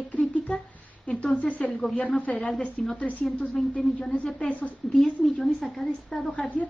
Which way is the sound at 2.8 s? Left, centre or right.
Centre.